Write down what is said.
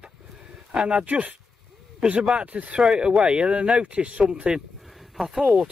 And I just was about to throw it away and I noticed something. I thought